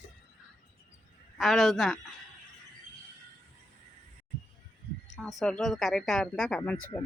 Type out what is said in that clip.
அவ்வளவுதான். நான் சொல்கிறது கரெக்டாக இருந்தால் கமெண்ட்ஸ் பண்ணு.